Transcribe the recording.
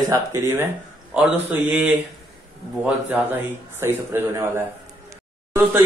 आपके लिए मैं। और दोस्तों ये बहुत ज्यादा ही सही सरप्राइज होने वाला है। दोस्तों।